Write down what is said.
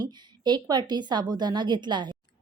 एक वाटी साबुदाणा घेतला आहे.